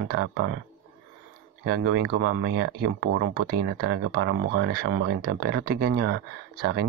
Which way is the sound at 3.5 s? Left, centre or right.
Right.